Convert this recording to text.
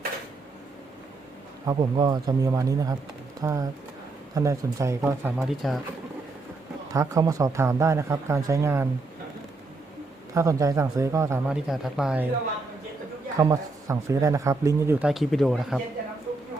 ครับผมก็จะมีประมาณนี้นะครับ ถ้า ท่านใดสนใจก็สามารถที่จะ ทักเข้ามาสอบถามได้นะครับ การใช้งาน ถ้าสนใจสั่งซื้อก็สามารถที่จะทักไลน์ เข้ามาสั่งซื้อได้นะครับ ลิงก์จะอยู่ใต้คลิปวิดีโอนะครับ